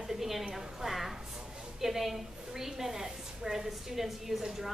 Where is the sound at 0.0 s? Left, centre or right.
Centre.